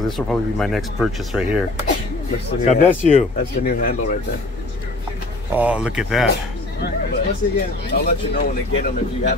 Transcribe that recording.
This will probably be my next purchase right here. God bless you. That's the new handle right there. Oh, look at that. I'll let you know when they get them if you have.